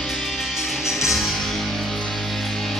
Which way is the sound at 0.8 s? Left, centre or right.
Centre.